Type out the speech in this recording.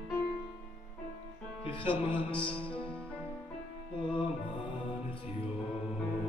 Que jamás amaneció.